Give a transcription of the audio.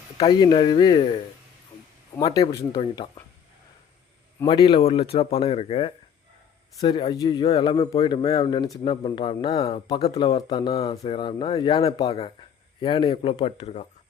கையை நழுவி மட்டையை பிடிச்சின்னு தொங்கிட்டான். மடியில் 1 லட்ச ரூபா பணம் இருக்குது. சரி, ஐயோ எல்லாமே போயிடுமே அப்படின்னு நினச்சிட்டு என்ன பண்ணுறான்னா, பக்கத்தில் ஒருத்தன் என்ன செய்கிறான்னா, யானை பாகன் யானையை குளிப்பாட்டிருக்கான்.